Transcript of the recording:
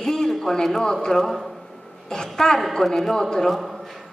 Vivir con el otro, estar con el otro.